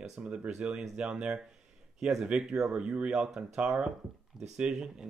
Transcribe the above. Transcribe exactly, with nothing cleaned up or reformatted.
You know, some of the Brazilians down there. He has a victory over Yuri Alcantara decision in